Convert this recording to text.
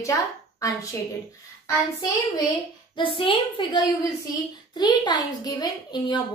Are unshaded. And same way, the same figure you will see 3 times given in your book.